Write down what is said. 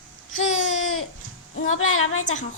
คืองบรายรับรายจ่ายของ